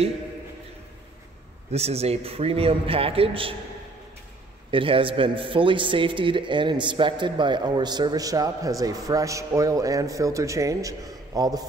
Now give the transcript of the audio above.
This is a premium package. It has been fully safetied and inspected by our service shop, has a fresh oil and filter change. All the